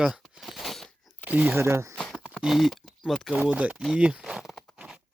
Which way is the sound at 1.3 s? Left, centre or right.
Right.